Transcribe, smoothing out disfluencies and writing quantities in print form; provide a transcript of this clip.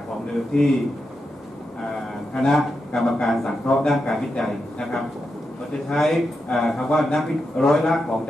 ของเดิมที่ คณะกรรมการสังเคราะห์ด้านการวิจัยนะครับ เราจะใช้คำว่านักร้อยละของ